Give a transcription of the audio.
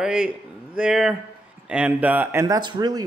Right there. And that's really